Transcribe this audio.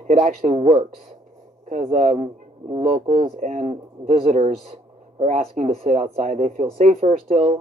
It actually works because locals and visitors are asking to sit outside. They feel safer still.